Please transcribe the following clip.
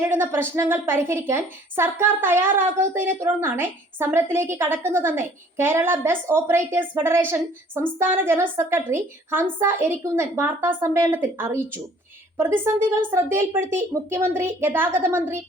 നേരിടുന്ന പ്രശ്നങ്ങൾ പരിഹരിക്കാൻ സർക്കാർ തയ്യാറാകാത്തതിനെ തുടർന്നാണ് സമരത്തിലേക്ക് കടക്കുന്നതെന്ന് കേരള bus operators federation സംസ്ഥാന ജനറൽ സെക്രട്ടറി ഹംസ എരിക്കുന്നൻ വാർത്താ സമ്മേളനത്തിൽ അറിയിച്ചു. പ്രതിസന്ധികൾ ശ്രദ്ധയിൽപ്പെടുത്തി മുഖ്യമന്ത്രി, ഗതാഗത മന്ത്രി,